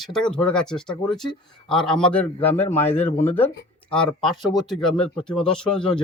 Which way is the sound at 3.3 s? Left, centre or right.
Centre.